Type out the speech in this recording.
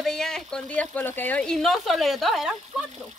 Veían escondidas por lo que yo, y no solo ellos dos, eran cuatro.